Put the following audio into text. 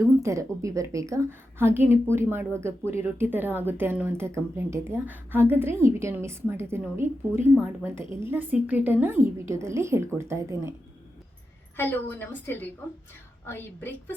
Balloon ಥರ ಉಬ್ಬಿ ಬರಬೇಕಾ? ಹಾಗೇನೆ ಪೂರಿ ಮಾಡುವಾಗ ಪೂರಿ ರೊಟ್ಟಿ ಥರ ಆಗುತ್ತೆ ಅನ್ನುವಂಥ ಕಂಪ್ಲೇಂಟ್ ಇದೆಯಾ? ಹಾಗಾದರೆ ಈ ವಿಡಿಯೋನ ಮಿಸ್ ಮಾಡದೆ ನೋಡಿ. ಪೂರಿ ಮಾಡುವಂಥ ಎಲ್ಲ ಸೀಕ್ರೆಟನ್ನು ಈ ವಿಡಿಯೋದಲ್ಲಿ ಹೇಳ್ಕೊಡ್ತಾ ಇದ್ದೇನೆ. ಹಲೋ, ನಮಸ್ತೆ ಎಲ್ರಿಗೂ. ಈ ಬ್ರೇಕ್ಫಾಸ್ಟ್.